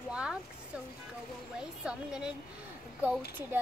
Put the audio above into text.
Walk, so go away. So I'm gonna go to the